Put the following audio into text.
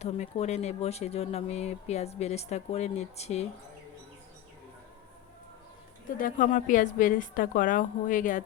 প্রথমে করে নেব, সেজন্য আমি পেঁয়াজ বেরেস্তা করে নিচ্ছি। তো দেখো আমার পেঁয়াজ বেরেস্তা করা হয়ে গেছে।